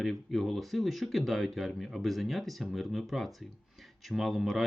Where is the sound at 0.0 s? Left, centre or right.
Centre.